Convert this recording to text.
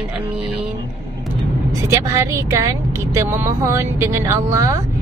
Amin. Setiap hari kan kita memohon dengan Allah.